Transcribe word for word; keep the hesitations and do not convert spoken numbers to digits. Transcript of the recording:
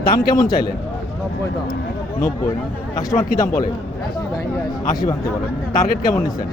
দাম কেমন চাইলেন? নব্বই দাম। নব্বই না? কাস্টমার কি দাম বলে? আশি ভাঙতে বলে। টার্গেট কেমন নিচ্ছেন?